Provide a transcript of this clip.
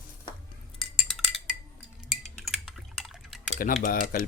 ఓకేనా, బాగా కలిపి.